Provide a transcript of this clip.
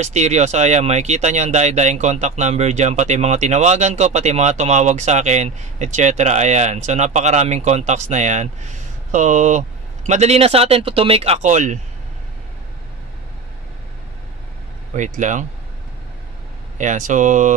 Stereo. So ayan, makikita nyo ang dahil-dahil contact number dyan, pati mga tinawagan ko, pati mga tumawag sa akin, etc. Ayan. So napakaraming contacts na yan. So madali na sa atin to make a call. Wait lang. Ayan, so